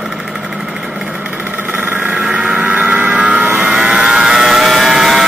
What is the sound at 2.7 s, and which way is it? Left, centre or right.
Vehicle, right.